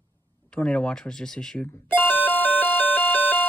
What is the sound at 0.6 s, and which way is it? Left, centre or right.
Speech, left.